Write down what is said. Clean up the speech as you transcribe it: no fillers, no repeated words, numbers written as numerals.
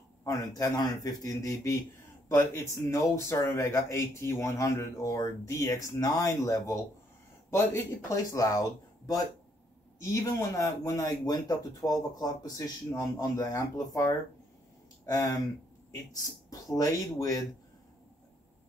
110, 115 dB, but it's no Cerwin-Vega AT100 or DX9 level, but it plays loud. But even when I went up to 12 o'clock position on the amplifier, it's played with.